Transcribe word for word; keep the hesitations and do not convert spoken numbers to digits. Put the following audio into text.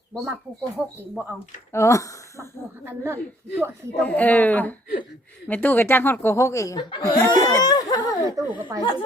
บ่มักผู้โกหกอีกบ่เอา โอ้ มักผู้อันนั้นชั่วขี้ต้ม เออ แม่ตู้ก็จ้างฮอดโกหกอีก แม่ตู้ก็ไป